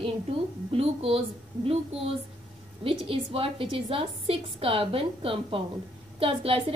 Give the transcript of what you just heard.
Into glucose, which is what? Which is a 6 carbon compound, because